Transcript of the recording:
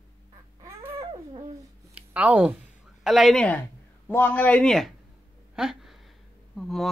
เอาอะไรเนี่ย มองอะไรเนี่ย ฮะ มอง